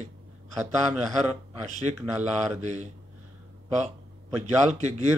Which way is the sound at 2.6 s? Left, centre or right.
Right.